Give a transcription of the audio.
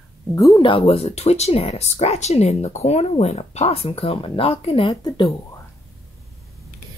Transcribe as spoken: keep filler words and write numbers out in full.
Goondog was a-twitchin' and a-scratchin' in the corner when a possum come a-knockin' at the door.